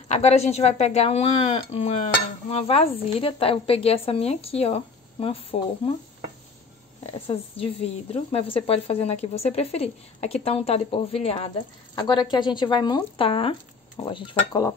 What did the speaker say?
Agora a gente vai pegar uma vasilha, tá? Eu peguei essa minha aqui, ó, uma forma, essas de vidro, mas você pode fazer na que você preferir. Aqui tá untada e polvilhada. Agora aqui a gente vai montar, ó, a gente vai colocar.